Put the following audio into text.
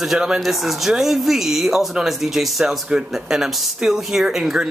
And gentlemen, this is JV, also known as DJ Sounds Good, and I'm still here in